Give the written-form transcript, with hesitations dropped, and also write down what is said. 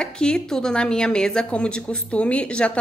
Aqui, tudo na minha mesa, como de costume, já tá